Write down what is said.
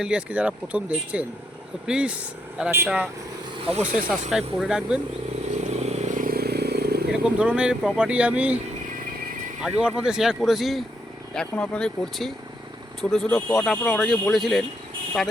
আজকে যারা প্রথম দেখছেন, তো প্লিজ তারা একটা অবশ্যই সাবস্ক্রাইব করে রাখবেন। এরকম ধরনের প্রপার্টি আমি আগেও আপনাদের শেয়ার করেছি, এখন আপনাদের করছি। ছোটো ছোটো প্লট আপনারা অনেকে বলেছিলেন, তাদের।